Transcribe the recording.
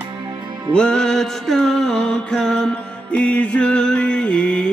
Words don't come easily.